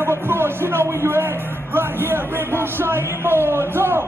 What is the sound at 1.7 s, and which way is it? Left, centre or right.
Speech, right.